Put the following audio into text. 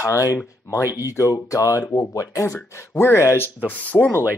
Time, my ego, God, or whatever. Whereas the formal